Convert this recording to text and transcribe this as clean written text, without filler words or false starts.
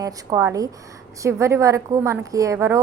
నేర్చుకోవాలి. చివరి వరకు మనకి ఎవరో.